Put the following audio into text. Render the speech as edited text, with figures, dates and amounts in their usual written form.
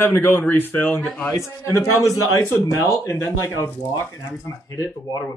Having to go and refill and get ice. And the problem is the ice would melt, and then like I would walk, and every time I hit it, the water would